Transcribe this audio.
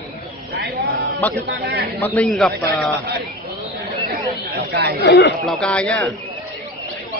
Bắc Ninh gặp Lào Cai nhá.